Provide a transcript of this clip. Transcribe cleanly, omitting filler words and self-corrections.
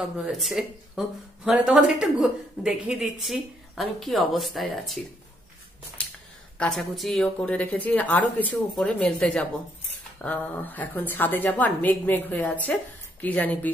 রয়েছে, মানে তোমাদের একটু দেখিয়ে দিচ্ছি আমি কি অবস্থায় আছি। কাচাকুচিও করে রেখেছি, আরো কিছু উপরে মেলতে যাব। এখন ছাদে যাব, আর মেঘ মেঘ হয়ে আছে, কি জানি।